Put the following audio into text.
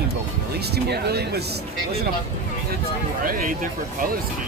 Steamboat Willie. Steamboat Willie wasn't a. It's gray, different color scheme.